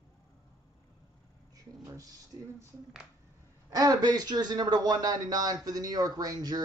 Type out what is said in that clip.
Chandler Stephenson. And a base jersey number to 199 for the New York Rangers.